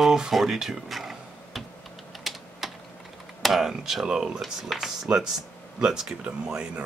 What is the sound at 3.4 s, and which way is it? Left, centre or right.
Speech, centre.